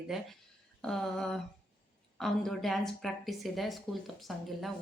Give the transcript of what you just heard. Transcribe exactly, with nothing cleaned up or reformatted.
ಇದೆ. ಅವನದು dance practice ಇದೆ, ಸ್ಕೂಲ್ ತಪ್ಸಂಗಿಲ್ಲ.